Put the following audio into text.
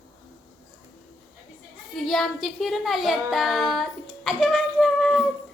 सिया आमची फिरून आली आता. अजिबात.